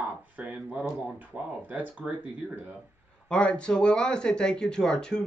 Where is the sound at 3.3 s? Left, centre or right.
Centre.